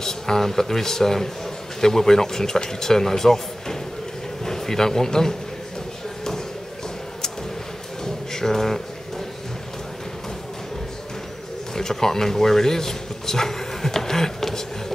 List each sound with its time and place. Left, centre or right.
0.0 s a man's voice: centre
8.0 s a sound: centre
11.7 s speech: centre